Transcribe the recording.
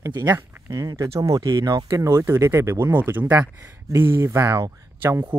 Anh chị nhé. Tuyến số 1 thì nó kết nối từ DT741 của chúng ta đi vào trong khu.